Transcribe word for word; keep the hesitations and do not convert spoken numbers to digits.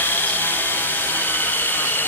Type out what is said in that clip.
(no speech)